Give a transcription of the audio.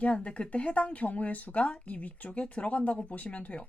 얘기하는데 그때 해당 경우의 수가 이 위쪽에 들어간다고 보시면 돼요.